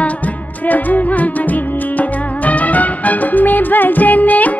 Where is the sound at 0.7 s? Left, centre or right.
Left.